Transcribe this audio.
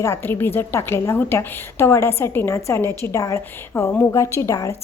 रात्री भिजत टाकलेल्या होत्या. तर वड्यासाठी ना चण्याची डाळ, मुगाची डाळ.